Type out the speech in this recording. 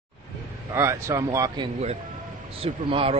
All right, so I'm walking with supermodel.